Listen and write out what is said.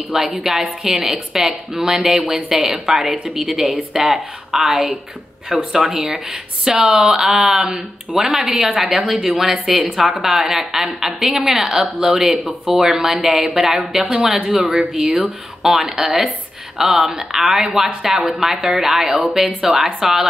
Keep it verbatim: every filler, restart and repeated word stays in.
Like, you guys can expect Monday, Wednesday, and Friday to be the days that I post on here. So um, one of my videos I definitely do want to sit and talk about, and I, I, I think I'm gonna upload it before Monday, but I definitely want to do a review on Us. Um, I watched that with my third eye open, so I saw